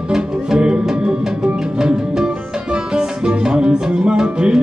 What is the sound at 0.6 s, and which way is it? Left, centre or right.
Music, right.